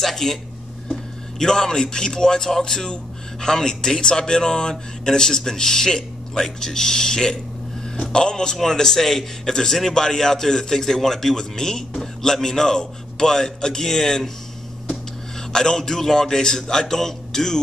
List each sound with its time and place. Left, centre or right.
0.0 s a man's voice: centre
1.4 s speech: left
8.6 s a man's voice: centre
9.8 s a man's voice: left
15.5 s a man's voice: left